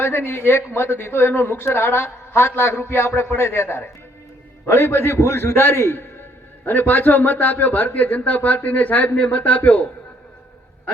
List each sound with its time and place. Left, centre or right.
0.0 s speech: left